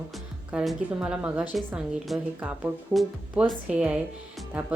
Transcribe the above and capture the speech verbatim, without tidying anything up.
कारण की तुम्हाला मगाशीच सांगितलं, हे कापड खूपच हे आहे. त्या.